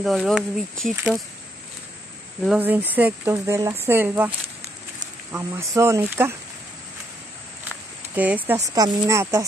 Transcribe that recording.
Los bichitos, los insectos de la selva amazónica, que estas caminatas.